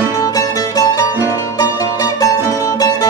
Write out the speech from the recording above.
(no speech)